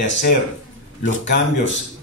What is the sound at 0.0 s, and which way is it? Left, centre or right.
Speech, left.